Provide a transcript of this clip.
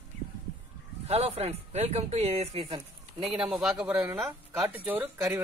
Hello friends, welcome to AS vision. இன்னைக்கு நம்ம பார்க்க போறது என்னன்னா காட்டுச்சோறு கறி.